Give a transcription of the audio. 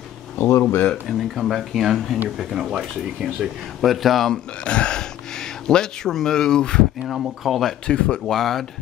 A little bit, and then come back in, and you're picking up light so you can't see. But let's remove, and I'm going to call that 2 foot wide.